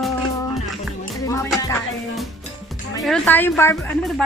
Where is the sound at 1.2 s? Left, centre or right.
Centre.